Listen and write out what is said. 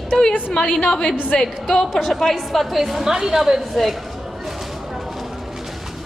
Tu jest malinowy bzyk. Tu, proszę Państwa, to jest malinowy bzyk.